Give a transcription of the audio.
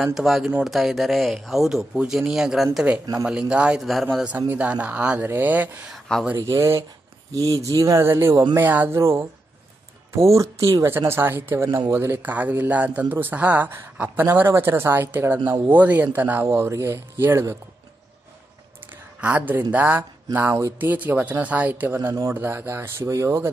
ಗ್ರಂಥವಾಗಿ ನೋಡ್ತಾ ಇದ್ದಾರೆ. ಹೌದು, ಪೂಜನೀಯ ಗ್ರಂಥವೇ ನಮ್ಮ ಲಿಂಗಾಯತ ಧರ್ಮದ ಸಂವಿಧಾನ. ಆದರೆ ಅವರಿಗೆ ಈ ಜೀವನದಲ್ಲಿ ಒಮ್ಮೆ ಆದರೂ ಪೂರ್ತಿ ವಚನ ಸಾಹಿತ್ಯವನ್ನು ಓದಲಿಕ್ಕಾಗಲಿಲ್ಲ ಅಂತಂದರೂ ಸಹ ಅಪ್ಪನವರ ವಚನ ಸಾಹಿತ್ಯಗಳನ್ನು ಓದಿ ಅಂತ ನಾವು ಅವರಿಗೆ ಹೇಳಬೇಕು. ಆದ್ದರಿಂದ ನಾವು ಇತ್ತೀಚೆಗೆ ವಚನ ಸಾಹಿತ್ಯವನ್ನು ನೋಡಿದಾಗ ಶಿವಯೋಗದ.